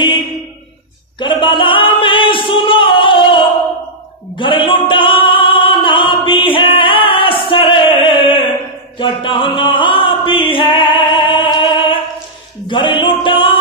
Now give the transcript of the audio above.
Karbala में सुनो, घर लुटाना भी है, सर कटाना भी है, घर लुटा।